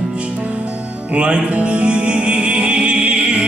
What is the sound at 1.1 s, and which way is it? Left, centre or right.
Music, right.